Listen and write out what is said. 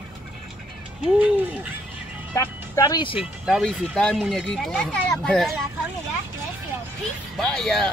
Está bici. Está bici, está el muñequito. Vaya.